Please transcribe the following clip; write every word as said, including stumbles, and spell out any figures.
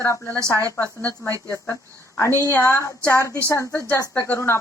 आपल्याला शाळेपासूनच माहिती असतात आणि या चार दिशांचंच जास्त करून.